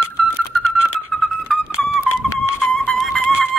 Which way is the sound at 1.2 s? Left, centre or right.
Centre.